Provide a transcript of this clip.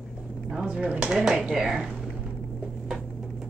That was really good right there.